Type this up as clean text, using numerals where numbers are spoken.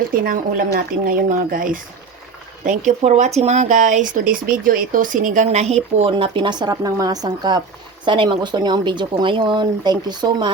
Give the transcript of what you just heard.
Healthy ng ulam natin ngayon, mga guys. Thank you for watching, mga guys. To this video, ito sinigang na hipon na pinasarap ng mga sangkap. Sana'y magustuhan nyo ang video ko ngayon. Thank you so much.